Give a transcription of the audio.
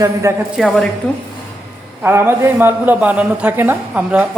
আমি দেখাচ্ছি আবার একটু। আর আমাদের এই মালগুলো বানানো থাকে না, আমরা।